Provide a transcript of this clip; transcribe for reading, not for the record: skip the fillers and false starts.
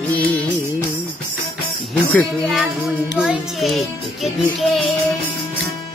বুকে আগুন জ্বলছে দিকে দিকে।